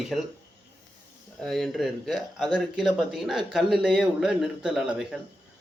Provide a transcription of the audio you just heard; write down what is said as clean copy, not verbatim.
என்று இருக்குது. அதற்கு கீழே பார்த்தீங்கன்னா கல்லிலேயே உள்ள நிறுத்தல் அளவைகள்.